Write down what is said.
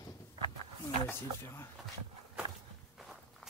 On va essayer de faire.